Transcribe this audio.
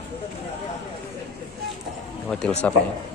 Ini Tilsap ya.